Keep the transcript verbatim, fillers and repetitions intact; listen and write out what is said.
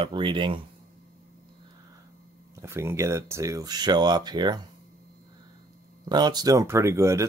Reading, if we can get it to show up here. No, it's doing pretty good.